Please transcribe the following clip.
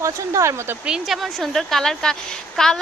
পছন্দ হওয়ার মতো। প্রিন্ট যেমন সুন্দর, কালার।